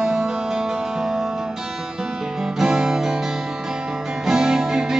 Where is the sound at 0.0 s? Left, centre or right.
Centre.